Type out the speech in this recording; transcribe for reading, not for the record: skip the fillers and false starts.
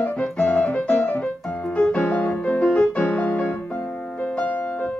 (no speech)